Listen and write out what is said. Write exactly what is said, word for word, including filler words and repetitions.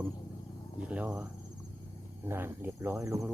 อีกแล้วเหรอ นั่นเรียบร้อยลุง